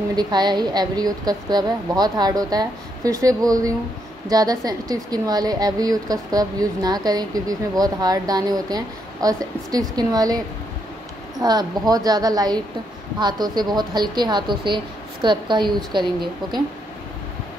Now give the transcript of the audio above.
में दिखाया ही, every youth का स्क्रब है, बहुत हार्ड होता है। फिर से बोल रही हूँ, ज़्यादा सेंसिटिव स्किन वाले एवरी यूथ का स्क्रब यूज ना करें क्योंकि इसमें बहुत हार्ड दाने होते हैं। और सेंसिटिव स्किन वाले बहुत ज़्यादा लाइट हाथों से, बहुत हल्के हाथों से स्क्रब का यूज करेंगे। ओके।